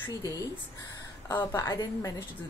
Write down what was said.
3 days, but I didn't manage to do